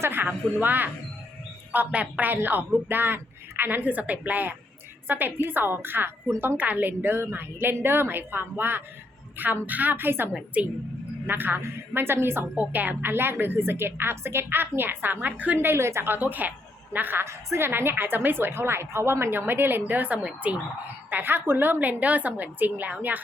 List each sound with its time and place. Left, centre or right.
0.0 s a woman's voice: right
10.6 s a woman's voice: right
11.3 s a woman's voice: right
15.5 s a woman's voice: right
17.2 s a woman's voice: right
21.1 s a woman's voice: right